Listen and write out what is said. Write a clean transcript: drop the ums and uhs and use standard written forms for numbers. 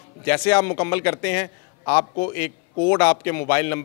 जैसे आप मुकम्मल करते हैं, आपको एक कोड आपके मोबाइल नंबर।